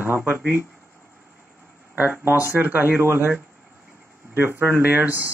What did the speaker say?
यहाँ पर भी एटमॉस्फेयर का ही रोल है। Different layers.